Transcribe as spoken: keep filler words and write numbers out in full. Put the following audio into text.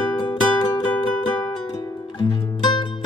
(no speech)